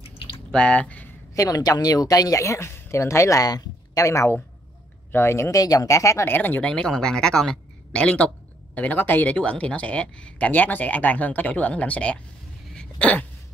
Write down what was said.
Và khi mà mình trồng nhiều cây như vậy á, thì mình thấy là cá bảy màu rồi những cái dòng cá khác nó đẻ rất là nhiều. Đây mấy con vàng vàng là cá con nè, đẻ liên tục. Tại vì nó có cây để trú ẩn thì nó sẽ cảm giác nó sẽ an toàn hơn, có chỗ trú ẩn là nó sẽ đẻ.